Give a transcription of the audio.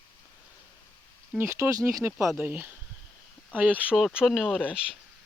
Ніхто з них не падає. А якщо що не ореш?